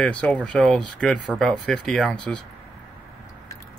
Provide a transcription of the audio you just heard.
A Silvercel is good for about 50 ounces.